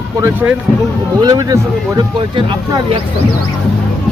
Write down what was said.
করেছেন এবং মৌলবীদের সঙ্গে বৈঠক করেছেন, আপনার রিয়াকশন?